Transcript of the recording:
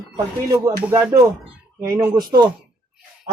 Pagpili og abogado nga inyong gusto.